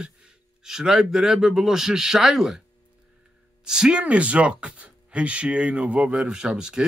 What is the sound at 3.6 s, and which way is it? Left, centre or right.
Speech, centre.